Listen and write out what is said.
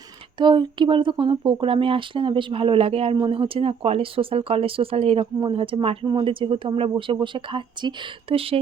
তো কী বলতো, কোনো প্রোগ্রামে আসলে না বেশ ভালো লাগে। আর মনে হচ্ছে না college social, college social এরকম মনে হচ্ছে। মাঠের মধ্যে যেহেতু আমরা বসে বসে খাচ্ছি, তো সেই।